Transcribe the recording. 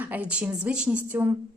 чи незвичністю.